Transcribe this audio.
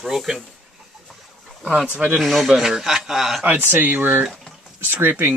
Broken. Hans, if I didn't know better, I'd say you were scraping.